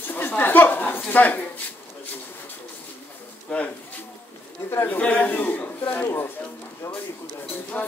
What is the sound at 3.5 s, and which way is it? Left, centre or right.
Speech, left.